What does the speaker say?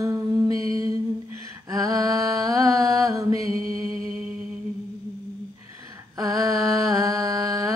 Amen. Amen.